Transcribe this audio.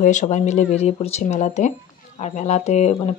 হয়ে সবাই মিলে বেরিয়ে পড়েছি মেলাতে। আর মেলাতে মানে।